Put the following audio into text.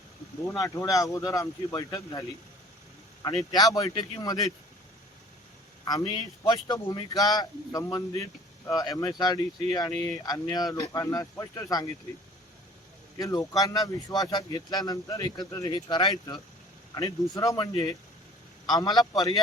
2 आठवड्या अगोदर आमची बैठक झाली आणि त्या बैठकीमध्येच आम्ही स्पष्ट भूमिका संबंधित MSRDC आणि अन्य लोकांना स्पष्ट सांगितली की लोकांना विश्वासात घेतल्यानंतर एकत्र हे करायचं आणि दुसरं म्हणजे आम्हाला पर्याय.